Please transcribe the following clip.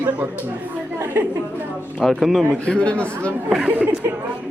Arkanı dön bakayım. Şöyle nasılım?